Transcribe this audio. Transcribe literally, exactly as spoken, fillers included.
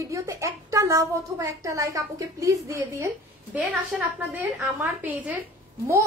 ভিডিওতে একটা লাভ অথবা একটা লাইক আপুকে প্লিজ দিয়ে দিন। দেন আসেন আপনাদের আমার পেজের।